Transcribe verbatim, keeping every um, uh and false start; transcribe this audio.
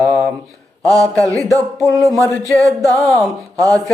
ఆకలి దప్పులు మరిచేద్దాం, ఆశ.